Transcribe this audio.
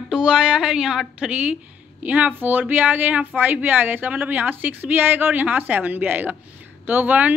2 आया है, यहाँ 3, यहाँ 4 भी आ गए, यहाँ 5 भी आ गया, इसका मतलब यहाँ 6 भी आएगा और यहाँ 7 भी आएगा। तो 1।